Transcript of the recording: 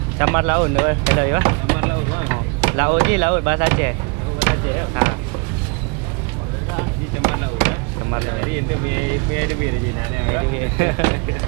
Camar laut tu, kalau ya. Camar laut, ha. Laut ni laut bahasa Aceh. Laut bahasa Aceh, ya. Ha. Di camar laut, ya. Camar laut. Jadi, itu punya duit lagi nak, ya. Punya duit.